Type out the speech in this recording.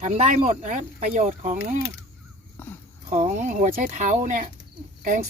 ทำได้หมดนะประโยชน์ของหัวไชเท้าเนี่ยแกง